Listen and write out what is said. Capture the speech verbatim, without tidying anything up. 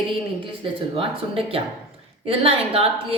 இங்கிலீஷில் சொல்லுவாள், சுண்டைக்காய். இதெல்லாம் எங்கள் ஆற்றுலேயே.